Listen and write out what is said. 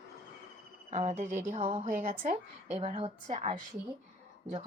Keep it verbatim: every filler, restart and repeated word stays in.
আমাদের রেডি হওয়া হয়ে গেছে। এবার হচ্ছে আরশি যখন।